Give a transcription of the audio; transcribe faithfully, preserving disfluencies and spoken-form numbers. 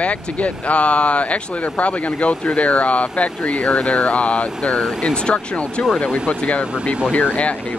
Back to get, uh, actually they're probably gonna go through their uh, factory or their, uh, their instructional tour that we put together for people here at Halo.